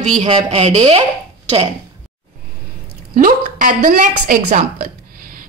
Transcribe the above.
We have added 10. Look at the next example.